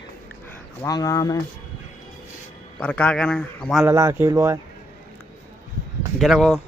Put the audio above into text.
हमारे गाँव में, पर का करें, हमारा लला अकेलो है, गिर गो।